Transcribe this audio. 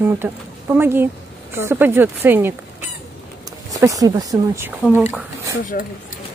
Почему-то. Помоги. Сейчас упадет ценник. Спасибо, сыночек, помог. Пожалуйста.